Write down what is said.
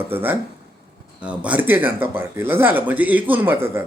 मतदान भारतीय जनता पार्टीला झालं, म्हणजे एकूण मतदान.